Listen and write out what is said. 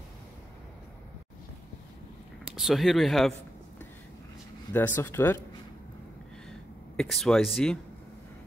So here we have the software XYZ.